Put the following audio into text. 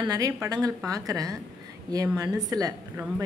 நிறைய படங்கள் பார்க்குறேன். என் மனசில் ரொம்ப